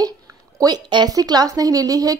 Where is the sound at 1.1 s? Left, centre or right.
Right.